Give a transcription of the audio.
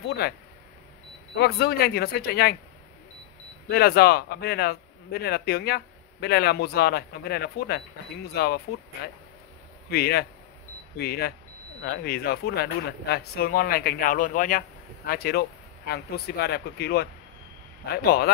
Phút này. Các bác giữ nhanh thì nó sẽ chạy nhanh. Đây là giờ, ở bên này là tiếng nhá. Bên này là 1 giờ này, còn bên này là phút này, là tính 1 giờ và phút. Đấy. Hủy này. Hủy này. Đấy, hủy giờ phút này luôn này. Đây, sôi ngon lành cành đào luôn các bác nhá. Hai chế độ hàng Toshiba đẹp cực kỳ luôn. Đấy, bỏ ra.